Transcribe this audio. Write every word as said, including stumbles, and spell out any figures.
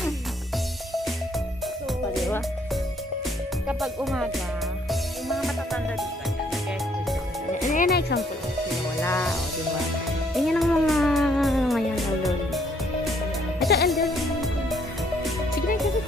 So, O, diba? Kapag umaga, yung mga matatanda dito, ayan, nag-exercise. Ano yan ang example? Si Lola, o, diba? Ganyan ang mga ano ngayon, elderly. Ito, elderly. Sige na, sige.